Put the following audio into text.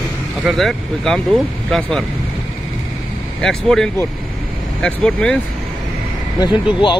After that we come to transfer. Export input. Export means machine to go out.